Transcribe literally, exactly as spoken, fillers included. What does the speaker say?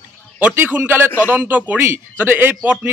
অতি সোনকালে তদন্ত কৰি যাতে এই পথ।